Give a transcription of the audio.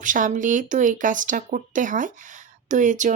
সামলিয়েই তো এই কাজটা করতে হয়। তো এর জন্য।